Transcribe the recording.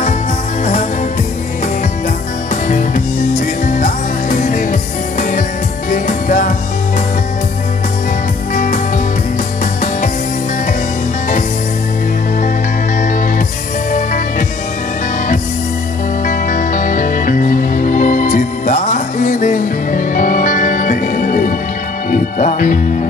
Hentikan cinta ini milik kita. Cinta ini milik kita.